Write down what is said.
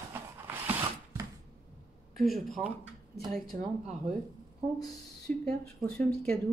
Que je prends directement par eux. Oh super, j'ai reçu un petit cadeau.